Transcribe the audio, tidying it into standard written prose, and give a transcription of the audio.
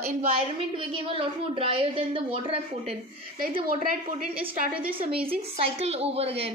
Environment became a lot more drier than the water I put in. Like the water I put in, it started this amazing cycle over again.